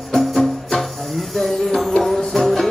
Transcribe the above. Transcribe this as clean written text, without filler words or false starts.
أنت للرسل.